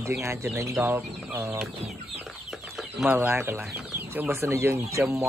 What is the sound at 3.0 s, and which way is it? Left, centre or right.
Speech, right.